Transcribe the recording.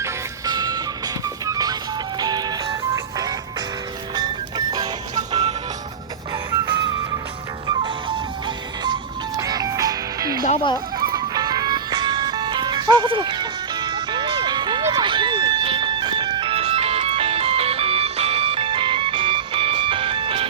나와봐요. 아, 가지마. 곰이다, 곰.